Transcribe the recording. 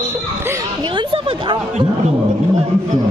Giunsa pag-up.